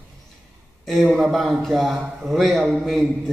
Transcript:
È una banca realmente